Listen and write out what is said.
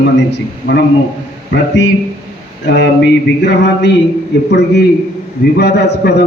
సంబంధించి మనము ప్రతి మీ విగ్రహాన్ని ఎప్పటికీ వివాదాస్పదం.